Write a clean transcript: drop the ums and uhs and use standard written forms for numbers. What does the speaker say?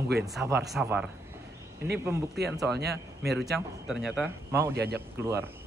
Tungguin, sabar, sabar. Ini pembuktian soalnya Meru-chan ternyata mau diajak keluar.